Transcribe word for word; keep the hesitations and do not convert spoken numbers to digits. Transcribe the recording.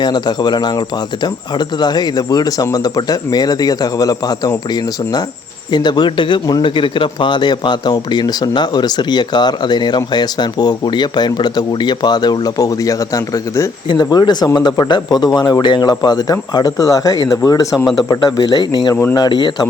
தகவலை நாங்கள் பார்த்துட்டோம். அடுத்ததாக இந்த வீடு சம்பந்தப்பட்ட மேலதிக தகவலை பார்த்தோம் அப்படின்னு சொன்னால், இந்த வீட்டுக்கு முன்னுக்கு இருக்கிற பாதையை பார்த்தோம் அப்படின்னு சொன்னால், ஒரு சிறிய கார், அதே நேரம் ஹயஸ் வேன் போகக்கூடிய பயன்படுத்தக்கூடிய பாதை உள்ள பகுதியாகத்தான் இருக்குது. இந்த வீடு சம்பந்தப்பட்ட பொதுவான விடயங்களை பார்த்துட்டோம். அடுத்ததாக இந்த வீடு சம்பந்தப்பட்ட விலை நீங்கள் முன்னாடியே தமிழ்.